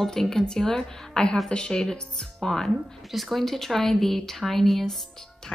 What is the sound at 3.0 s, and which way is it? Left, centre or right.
Speech, centre.